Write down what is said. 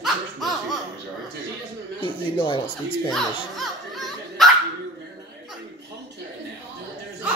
You know I don't speak Spanish.